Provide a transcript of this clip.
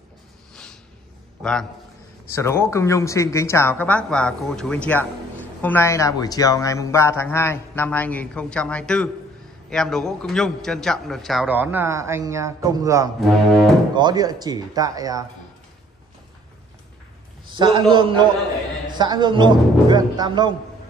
Vâng, Sở Đồ gỗ Công Nhung xin kính chào các bác và cô chú anh chị ạ. Hôm nay là buổi chiều ngày mùng 3 tháng 2 năm 2024. Em Đồ gỗ Công Nhung trân trọng được chào đón anh Công Hường, có địa chỉ tại xã Hương Nội, huyện Tam Nông.